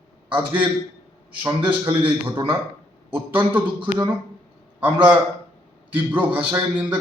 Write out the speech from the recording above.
আজকের সন্দেশখালীর এই ঘটনা অত্যন্ত দুঃখজনক। আমরা তীব্র ভাষায় নিন্দা।